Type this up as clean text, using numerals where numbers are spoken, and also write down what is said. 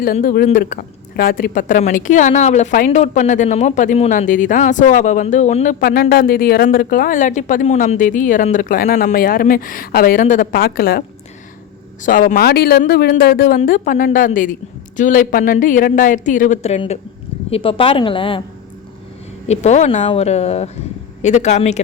விழுந்திருக்கான் ராத்திரி 10:30 மணிக்கு. ஆனால் அவளை ஃபைண்ட் அவுட் பண்ணது என்னமோ 13ஆம் தேதி தான். ஸோ அவள் வந்து ஒன்று 12ஆம் தேதி இறந்துருக்கலாம், இல்லாட்டி 13ஆம் தேதி இறந்துருக்கலாம். ஏன்னா நம்ம யாருமே அவள் இறந்ததை பார்க்கல. ஸோ அவள் மாடியிலேருந்து விழுந்தது வந்து 12ஆம் தேதி, ஜூலை 12, 2022. இப்போ பாருங்களேன், இப்போது நான் ஒரு இது காமிக்கிறேன்.